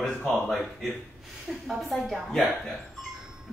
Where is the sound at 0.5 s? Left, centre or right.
Centre.